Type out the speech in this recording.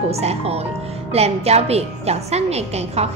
Của xã hội, làm cho việc chọn sách ngày càng khó.